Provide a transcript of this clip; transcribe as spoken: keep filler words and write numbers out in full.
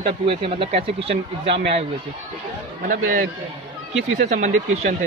Tough हुए थे, मतलब कैसे क्वेश्चन एग्जाम में आए हुए थे, मतलब किस विषय संबंधित क्वेश्चन थे?